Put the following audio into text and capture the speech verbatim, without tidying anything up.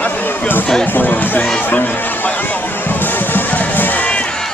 Number forty-four, James Brown.